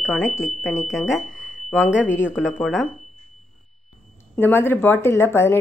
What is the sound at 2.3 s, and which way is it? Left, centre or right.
Speech, centre.